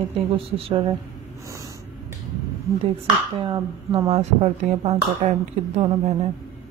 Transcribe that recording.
इतनी कुछ सिस्टर है, देख सकते हैं आप, नमाज़ पढ़ती हैं पांचों टाइम की दोनों बहनें।